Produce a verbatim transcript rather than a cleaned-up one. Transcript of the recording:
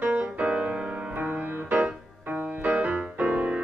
(no speech)